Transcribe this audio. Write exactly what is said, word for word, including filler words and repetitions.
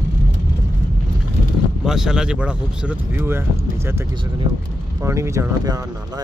माशाअल्लाह जी बड़ा खूबसूरत व्यू है, नीचे तक सकने हो पानी भी जाना पिया नाला।